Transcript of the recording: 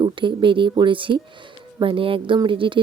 উঠে বেরিয়ে পড়েছি, মানে একদম রেডি।